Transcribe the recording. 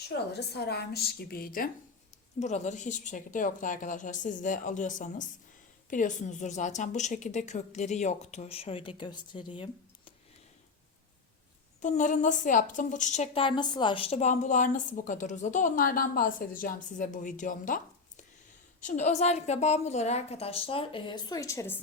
Şuraları sararmış gibiydi. Buraları hiçbir şekilde yoktu arkadaşlar. Siz de alıyorsanız biliyorsunuzdur zaten. Bu şekilde kökleri yoktu. Şöyle göstereyim. Bunları nasıl yaptım? Bu çiçekler nasıl açtı? Bambular nasıl bu kadar uzadı? Onlardan bahsedeceğim size bu videomda. Şimdi özellikle bambuları arkadaşlar su içerisinde